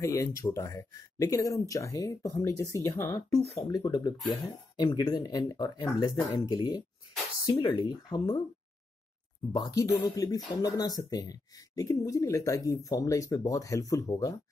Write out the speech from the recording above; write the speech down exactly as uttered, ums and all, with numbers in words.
है, एन छोटा है। लेकिन अगर हम चाहें तो हमने जैसे यहाँ टू फॉर्मूले को डेवलप किया है M greater than N और M less than N के लिए, सिमिलरली हम बाकी दोनों के लिए भी फॉर्मूला बना सकते हैं। लेकिन मुझे नहीं लगता कि फॉर्मूला इसमें बहुत हेल्पफुल होगा।